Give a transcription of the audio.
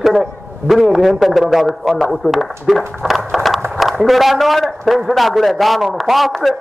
ދުނިޔޭގެ އެހެން ތަންތަނުގަ ވެސް އޮންނަ އުސޫލުން ދިނުން. އިނގިވަޑައިގަންނަވާނެ ޕެންޝަނާ ގުޅޭ ގާނޫނު ފާސްވެ،